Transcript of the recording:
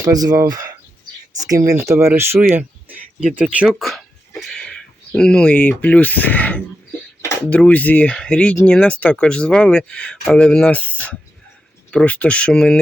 Позвав, з ким він товаришує, діточок. Ну і плюс друзі рідні нас також звали, але в нас просто що ми не.